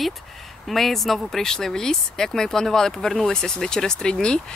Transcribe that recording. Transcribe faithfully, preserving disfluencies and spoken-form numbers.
Ми знову прийшли в ліс. Як ми і планували, повернулися сюди через три дні.